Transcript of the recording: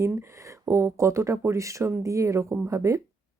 ও কতটা পরিশ্রম দিয়ে এরকমভাবে।